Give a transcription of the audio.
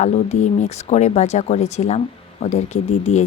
আলু দিয়ে মিক্স করে ভাজা করেছিলাম, ওদেরকে দিয়ে।